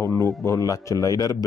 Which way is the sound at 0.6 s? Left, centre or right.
Left.